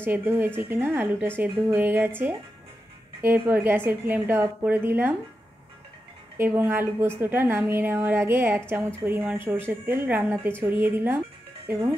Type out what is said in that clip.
সেদ্ধ হয়েছে কিনা। আলুটা সেদ্ধ হয়ে গেছে। এরপর গ্যাসের ফ্লেমটা অফ করে দিলাম এবং আলু পোস্তটা নামিয়ে নেওয়ার আগে 1 চামচ পরিমাণ সর্ষের তেল রান্নাতে ছড়িয়ে দিলাম এবং